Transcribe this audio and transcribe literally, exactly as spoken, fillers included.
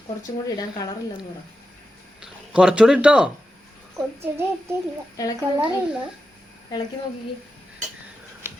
കുറച്ചും കൂടി ഇടാൻ കളറില്ലെന്ന് പറ. കുറച്ചുകൂടി ഇട്ടോ. കുറച്ചുകൂടി ഇട്ടില്ല. ഇളക്കി നോക്കി. കളറില്ല. ഇളക്കി നോക്കിക്കേ.